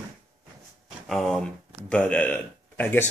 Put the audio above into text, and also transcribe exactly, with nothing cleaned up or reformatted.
Um, but uh, I guess.